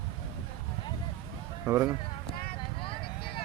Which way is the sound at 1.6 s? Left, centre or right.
Centre.